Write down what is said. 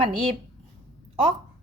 มันอีออก